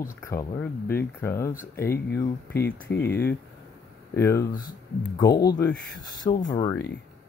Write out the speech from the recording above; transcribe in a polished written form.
Colored because AuPt is goldish silvery.